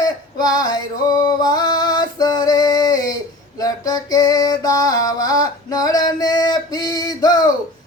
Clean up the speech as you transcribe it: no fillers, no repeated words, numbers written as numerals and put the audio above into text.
વાયરો વાસ રે, લટકે દાવા નળને પીધો.